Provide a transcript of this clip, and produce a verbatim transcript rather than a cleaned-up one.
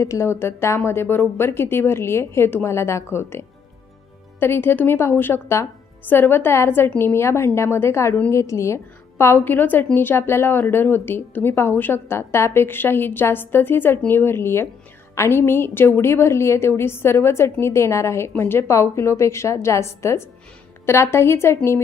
घेतलं होतं त्यामध्ये बरोबर किती भरली आहे हे तुम्हाला दाखवते. तर इथे तुम्ही पाहू शकता, सर्व तयार चटणी मी या भांड्यामध्ये काढून घेतली आहे. पाव किलो चटणीची आपल्याला ऑर्डर होती, तुम्ही पाहू शकता त्यापेक्षाही जास्तच ही चटणी भरली आहे आणि मी जेवढी भरली आहे तेवढी सर्व चटणी देणार आहे, म्हणजे पाव किलोपेक्षा जास्तच. तर आता ही चटणी मी